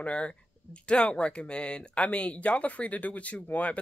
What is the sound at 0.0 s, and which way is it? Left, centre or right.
Speech, centre.